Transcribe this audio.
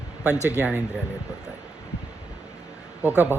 పంచజ్ఞానేంద్రియాలు ఏర్పడతాయి. ఒక.